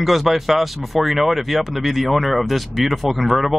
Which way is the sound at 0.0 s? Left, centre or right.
Centre.